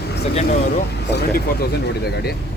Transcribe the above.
Second owner, 74,000 ಓಡಿದೆ ಗಾಡಿ.